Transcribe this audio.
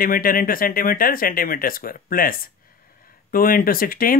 Centimeter into centimeter, centimeter square, plus 2 into 16.